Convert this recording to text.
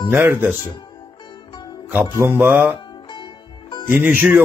Neredesin? Kaplumbağa inişi.